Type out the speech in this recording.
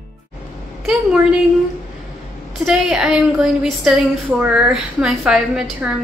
Good morning! Today I am going to be studying for my 5 midterms.